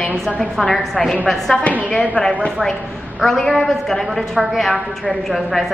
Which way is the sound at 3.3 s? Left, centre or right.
Centre.